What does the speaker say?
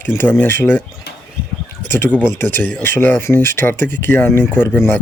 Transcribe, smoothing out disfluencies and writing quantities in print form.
কিন্তু আমি আসলে এতটুকু বলতে চাই, আসলে আপনি স্টার থেকে কী আর্নিং করবেন না।